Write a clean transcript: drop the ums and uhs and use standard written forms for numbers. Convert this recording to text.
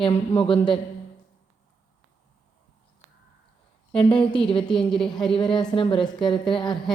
M. Mukundan. 2025-ലെ Harivarasanam പുരസ്കാരത്തിന് അർഹനായത്?